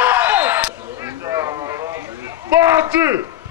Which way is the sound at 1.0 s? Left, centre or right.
Right.